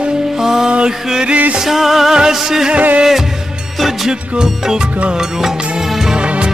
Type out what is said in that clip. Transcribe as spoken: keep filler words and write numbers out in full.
आखिरी सांस है तुझको पुकारूं।